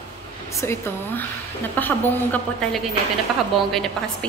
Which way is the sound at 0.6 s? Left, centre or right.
Centre.